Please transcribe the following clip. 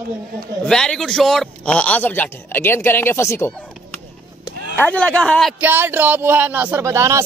Very good shot. Azam Jat गेंद करेंगे फसी को, एज लगा है, क्या ड्रॉप हुआ है नासर बदाना।